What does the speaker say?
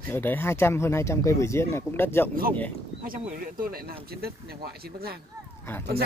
Ở đấy 200, hơn 200 cây bưởi diễn là cũng đất rộng Không, nhỉ? 200 bưởi diễn tôi lại làm trên đất nhà ngoại trên Bắc Giang. À, Bắc.